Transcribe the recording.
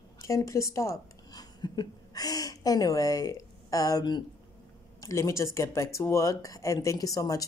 Can you please stop? Anyway, let me just get back to work, and thank you so much.